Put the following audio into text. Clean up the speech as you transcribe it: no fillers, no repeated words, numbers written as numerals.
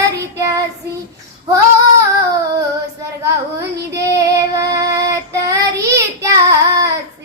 त्यासी, हो स्वर्गाहून देव तरी त्यासी.